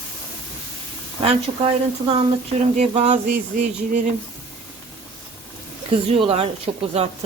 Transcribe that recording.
Ben çok ayrıntılı anlatıyorum diye bazı izleyicilerim kızıyorlar çok uzattım.